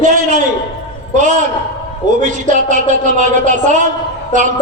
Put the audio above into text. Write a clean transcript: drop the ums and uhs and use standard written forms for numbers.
नाही, पण ओबीसीच्या ताट्यातला मागत असाल तर आमचा.